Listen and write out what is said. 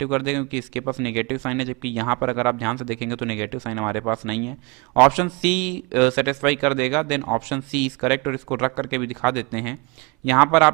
कर देगा क्योंकि इसके पास नेगेटिव साइन है, जबकि यहाँ पर अगर आप ध्यान से देखेंगे तो नेगेटिव साइन हमारे पास नहीं है। Option C satisfy कर देगा, then option C is correct. और इसको रख करके भी दिखा देते हैं। यहाँ पर आप।